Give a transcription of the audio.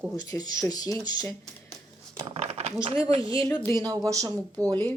Когось щось інше. Можливо, є людина у вашому полі.